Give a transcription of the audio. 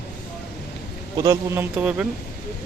কোদালপুর নামতে পারবেন।